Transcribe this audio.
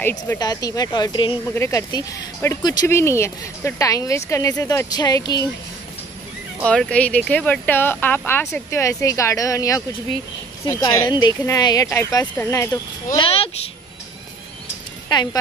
Rides बैठाती, मैं toy train वगैरह करती, बट कुछ भी नहीं है। तो टाइम वेस्ट करने से तो अच्छा है कि और कहीं देखे। बट आप आ सकते हो ऐसे ही गार्डन या कुछ भी, सिर्फ गार्डन देखना है या टाइम पास करना है तो लक्ष्य टाइम पास।